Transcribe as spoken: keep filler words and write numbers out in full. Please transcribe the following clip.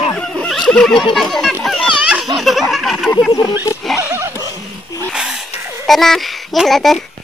Tao nó như là tôi.